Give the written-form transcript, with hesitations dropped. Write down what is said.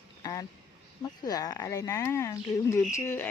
มะเขืออะไรนะลืมชื่อ